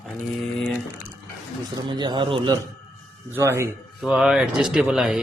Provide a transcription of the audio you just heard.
आणि दुसरं म्हणजे हा रोलर जो आहे तो हा ॲडजस्टेबल आहे.